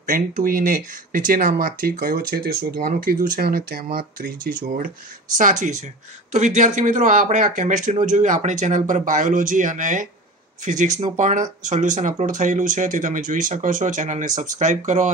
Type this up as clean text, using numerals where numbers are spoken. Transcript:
પેન્ટ-2-ઇન એ નીચેનામાંથી કયો છે તે શોધવાનું કીધું છે અને તેમાં ત્રીજી જોડ સાચી છે. તો વિદ્યાર્થી મિત્રો, આપણે આ કેમેસ્ટ્રીનું જોયું. આપણી ચેનલ પર બાયોલોજી અને ફિઝિક્સનું પણ સોલ્યુશન અપલોડ થયેલું છે, તે તમે જોઈ શકો છો. ચેનલને સબસ્ક્રાઇબ કરો.